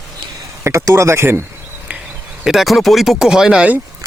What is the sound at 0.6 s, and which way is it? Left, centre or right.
Speech, right.